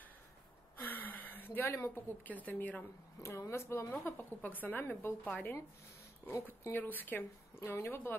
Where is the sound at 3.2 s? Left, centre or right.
Left.